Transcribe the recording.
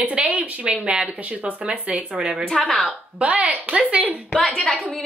And today she made me mad because she was supposed to come at 6 or whatever. Time out. But listen. But did I communicate?